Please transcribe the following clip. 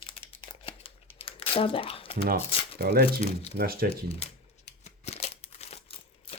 Dobra. No, to lecim na Szczecin.